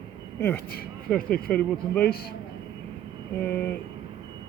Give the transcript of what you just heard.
Evet, Fertek feribotundayız.